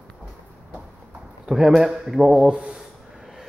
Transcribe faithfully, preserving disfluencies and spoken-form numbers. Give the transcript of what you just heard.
一部屋目いきます。